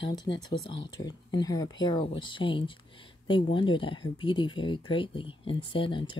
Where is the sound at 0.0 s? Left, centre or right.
Centre.